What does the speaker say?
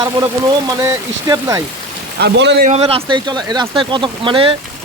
তারপরে কোনো মানে স্টেপ নাই। আর বলেন এইভাবে রাস্তায় চলে, এই রাস্তায় কত মানে।